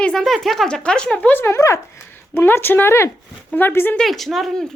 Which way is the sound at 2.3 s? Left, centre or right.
Left.